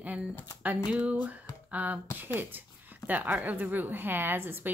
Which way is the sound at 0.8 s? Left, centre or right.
Right.